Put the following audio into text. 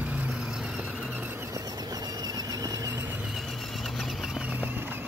(no speech)